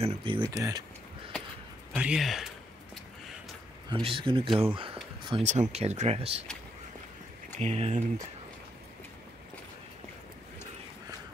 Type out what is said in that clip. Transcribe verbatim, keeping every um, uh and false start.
Gonna be with that. But yeah, I'm just gonna go find some cat grass and.